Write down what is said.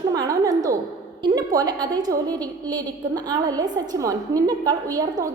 ആണോ നന്ദു? നിന്നെ പോലെ അതേ ജോലിയിലിരിക്കുന്ന ആളല്ലേ സച്ചിമോൻ? നിന്നെക്കാൾ ഉയർന്ന.